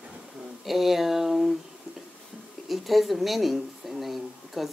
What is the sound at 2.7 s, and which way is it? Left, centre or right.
Speech, centre.